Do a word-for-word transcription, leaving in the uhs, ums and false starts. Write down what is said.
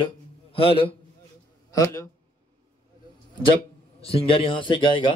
Hello hello, जब singer यहाँ से गाएगा।